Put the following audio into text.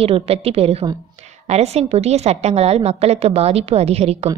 உற்பத்தி பெருகும். அரசின் புதிய சட்டங்களால் மக்களுக்கு பாதிப்பு அதிகரிக்கும்.